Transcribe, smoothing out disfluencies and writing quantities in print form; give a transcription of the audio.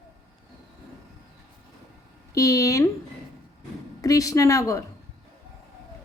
In Krishnanagar.